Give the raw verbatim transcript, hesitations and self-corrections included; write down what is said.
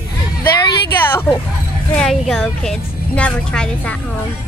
There you go. There you go, kids. Never try this at home.